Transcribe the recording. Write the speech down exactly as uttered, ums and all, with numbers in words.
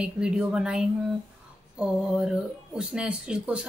एक वीडियो बनाई हूँ और उसने इस चीज़ को।